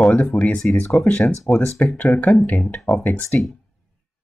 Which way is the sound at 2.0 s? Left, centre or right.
Left.